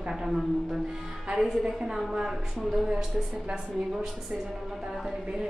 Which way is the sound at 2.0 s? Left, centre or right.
Centre.